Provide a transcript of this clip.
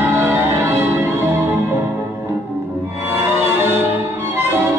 (no speech)